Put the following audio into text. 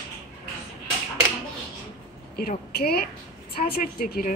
이렇게 사슬뜨기를.